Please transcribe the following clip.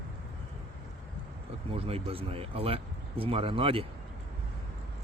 Так можна і без неї. Але в маринаді.